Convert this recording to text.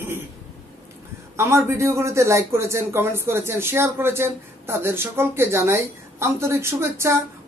আমার ভিডিওগুলোতে লাইক করেছেন, কমেন্টস করেছেন, শেয়ার করেছেন, তাদের সকলকে জানাই আন্তরিক শুভেচ্ছা।